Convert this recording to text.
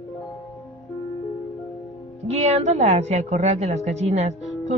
Guiándola hacia el corral de las gallinas, con